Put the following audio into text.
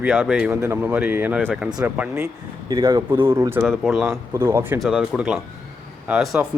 RBI வந்து நம்மள மாதிரி என்ஆர்ஐஸை கன்சிடர் பண்ணி இதுக்காக புது ரூல்ஸ் ஏதாவது போடலாம், புது ஆப்ஷன்ஸ் ஏதாவது கொடுக்கலாம். As of